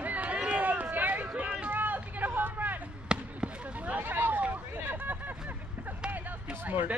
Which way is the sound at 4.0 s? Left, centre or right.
Right.